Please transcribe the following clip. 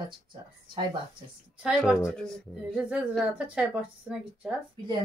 Çıkacağız. Çay bahçesi. Çay bahçesi. Rize Ziraat'a çay bahçesine gideceğiz. Bilen.